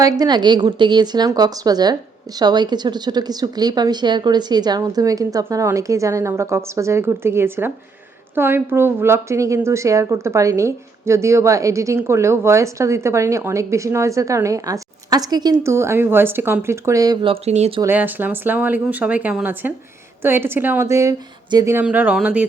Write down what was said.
কয়েকদিন আগে ঘুরতে গিয়েছিলাম কক্সবাজার। সবাইকে ছোট ছোট কিছু ক্লিপ আমি শেয়ার করেছি, যার মাধ্যমে কিন্তু আপনারা অনেকেই জানেন আমরা কক্সবাজারে ঘুরতে গিয়েছিলাম। তো আমি পুরো ব্লগটি নিয়ে কিন্তু শেয়ার করতে পারিনি, যদিও বা এডিটিং করলেও ভয়েসটা দিতে পারিনি অনেক বেশি নয়েজের কারণে। আজকে কিন্তু আমি ভয়েসটি কমপ্লিট করে ব্লগটি নিয়ে চলে আসলাম। আসসালামু আলাইকুম, সবাই কেমন আছেন? তো এটা ছিল আমাদের যেদিন আমরা রওনা দিয়ে।